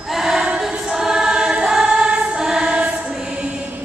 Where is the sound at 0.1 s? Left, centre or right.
Centre.